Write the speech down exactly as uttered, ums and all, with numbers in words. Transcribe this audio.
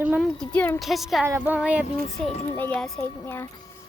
Gidiyorum. Keşke arabaya binseydim de gelseydim ya.